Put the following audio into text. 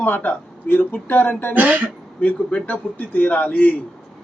మాట, మీరు పుట్టారంటేనే మీకు బిడ్డ పుట్టి తీరాలి.